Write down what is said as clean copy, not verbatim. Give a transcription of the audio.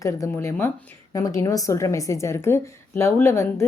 இருக்கிறது மூலயமா நமக்கு யூனிவர்ஸ் சொல்கிற மெசேஜாக இருக்குது. லவ்வில் வந்து.